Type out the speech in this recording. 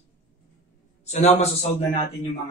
So now, masosolve na natin yung mga